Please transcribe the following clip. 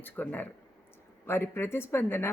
ఎంచుకున్నారు. వారి ప్రతిస్పందన.